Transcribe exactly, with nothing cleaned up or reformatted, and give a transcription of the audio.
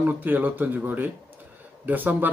நூற்றி எழுபத்தஞ்சு கோடி. டிசம்பர்.